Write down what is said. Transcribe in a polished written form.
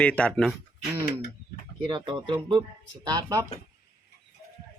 ได้ตัดเนาะ ที่เราต่อตรงปุ๊บ สตาร์ทปั๊บ